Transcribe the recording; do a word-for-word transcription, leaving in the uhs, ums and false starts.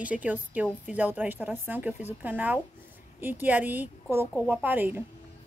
Que eu, que eu fiz a outra restauração, que eu fiz o canal e que Ari colocou o aparelho.